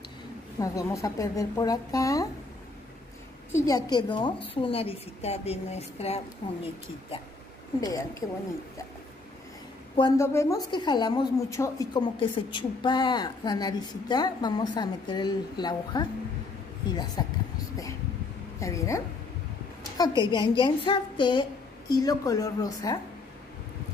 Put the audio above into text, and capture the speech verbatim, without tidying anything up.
Nos vamos a perder por acá. Y ya quedó su naricita de nuestra muñequita. Vean qué bonita. Cuando vemos que jalamos mucho y como que se chupa la naricita, vamos a meter el, la aguja y la sacamos. Vean, ¿ya vieron? Ok, vean, ya ensarté hilo color rosa.